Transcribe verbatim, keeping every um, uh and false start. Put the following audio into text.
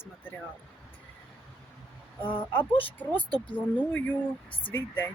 Матеріал. Або ж просто планую свій день.